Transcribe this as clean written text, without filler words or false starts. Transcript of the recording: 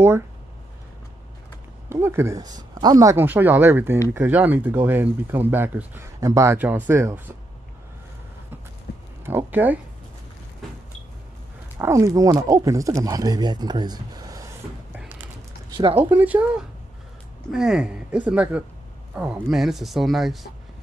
Look at this. I'm not going to show y'all everything because y'all need to go ahead and become backers and buy it yourselves. Okay. I don't even want to open this. Look at my baby acting crazy. Should I open it, y'all? Man, it's like a... Oh, man, this is so nice.